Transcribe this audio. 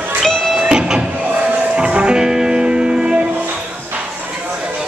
(no speech)